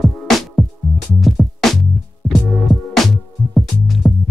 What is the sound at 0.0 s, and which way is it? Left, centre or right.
Music, centre.